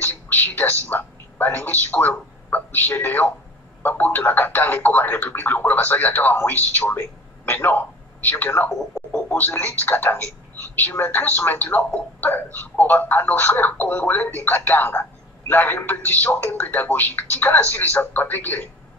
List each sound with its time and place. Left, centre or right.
0.0 s a sound: left
0.8 s a man's voice: left
8.7 s speech: centre
9.4 s speech: left